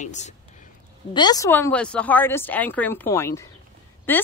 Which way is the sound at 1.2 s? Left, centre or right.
Centre.